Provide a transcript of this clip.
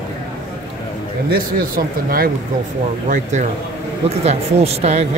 And this is something I would go for right there. Look at that full stag.